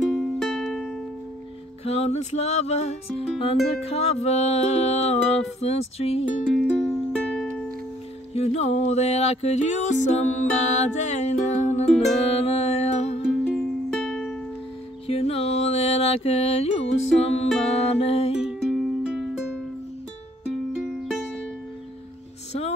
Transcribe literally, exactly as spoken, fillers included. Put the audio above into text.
Countless lovers under cover of the street. You know that I could use somebody, na na na na, yeah. You know that I could use somebody.